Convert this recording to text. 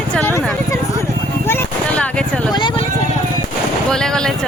চলো না, চলো আগে চলো, গলে গলে।